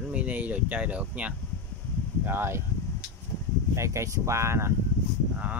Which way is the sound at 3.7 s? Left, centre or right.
Right.